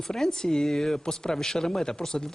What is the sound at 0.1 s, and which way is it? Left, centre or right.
Speech, centre.